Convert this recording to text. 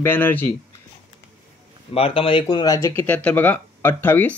बॅनर्जी. भारतामध्ये एकूण राज्य किती आहेत? तर बघा 28.